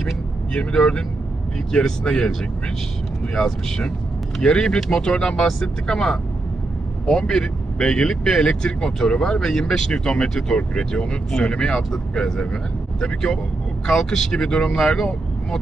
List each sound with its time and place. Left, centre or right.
0.5 s speech: left
3.3 s speech: centre